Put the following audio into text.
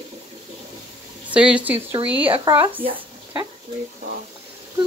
So you just do 3 across? Yep. Okay. 3 across.